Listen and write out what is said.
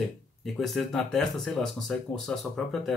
E com esse dedo na testa, sei lá, você consegue coçar sua própria testa.